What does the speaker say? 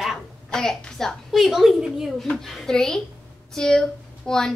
Okay, so. We believe in you. 3, 2, 1.